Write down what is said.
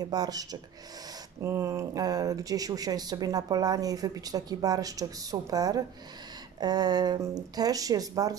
Barszczyk. Gdzieś usiąść sobie na polanie i wypić taki barszczyk, super. Też jest bardzo